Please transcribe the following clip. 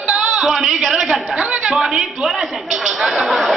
స్వామి గరళకంఠ, స్వామి దూరాశంకర.